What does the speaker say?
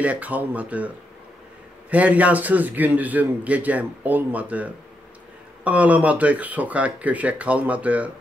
Bile kalmadı. Feryatsız gündüzüm gecem olmadı. Ağlamadık sokak köşe kalmadı.